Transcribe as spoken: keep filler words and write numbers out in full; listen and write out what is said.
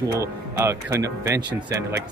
Uh, convention center. Like